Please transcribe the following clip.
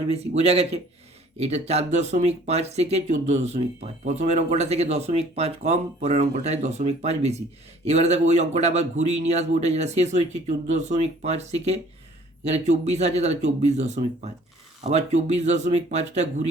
বেশি। বোঝা গেছে? এটা 4.5 থেকে 14.5, প্রথমের অঙ্কটা থেকে 0.5 কম, পরের অঙ্কটায় 0.5 বেশি। এবারে দেখো, ওই অঙ্কটা আবার ঘুরিয়ে নিয়ে আসবো, ওটা যেটা শেষ হয়েছে 14.5 থেকে এখানে 24 আছে, তাহলে 24.5, আবার 24.5টা ঘুরিয়ে।